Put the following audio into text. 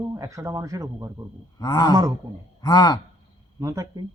100টা মানুষের উপকার করব। হ্যাঁ। আমার হুকুমে। হ্যাঁ। মনে থাকবে?